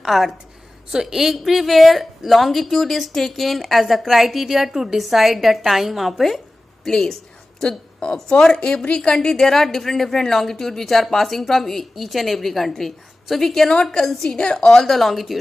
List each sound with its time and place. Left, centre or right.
0.0 s a woman's voice: centre
14.3 s speech: centre